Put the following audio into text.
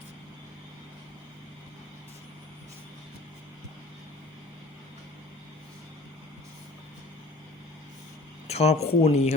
ชอบคู่นี้ครับ